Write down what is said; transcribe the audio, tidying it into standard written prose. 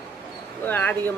அதிகமாக.